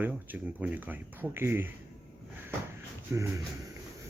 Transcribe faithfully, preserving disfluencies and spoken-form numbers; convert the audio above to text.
지금 보니까 이 폭이 음.